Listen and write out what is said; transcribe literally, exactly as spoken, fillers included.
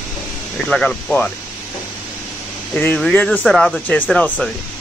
ఇట్లా కలుపుకోవాలి. ఇది వీడియో చూస్తే రాదు, చేస్తేనే వస్తుంది.